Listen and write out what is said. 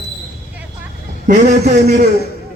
ఏదైతే మీరు